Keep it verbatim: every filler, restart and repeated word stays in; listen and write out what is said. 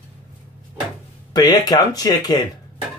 Beer can chicken.